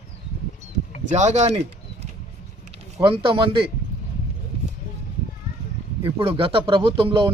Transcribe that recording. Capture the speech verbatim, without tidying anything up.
జాగాని కొంతమంది ఇప్పుడు గత ప్రభుత్వంలో.